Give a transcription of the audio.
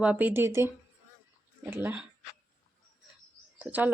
પીધી હતી એટલે. તો ચાલો.